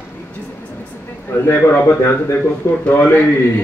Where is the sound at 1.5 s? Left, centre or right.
Left.